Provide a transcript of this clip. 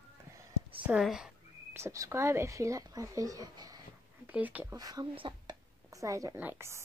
So subscribe if you like my video, and please give a thumbs up because I don't like.